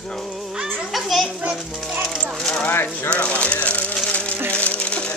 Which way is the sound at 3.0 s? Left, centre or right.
Left.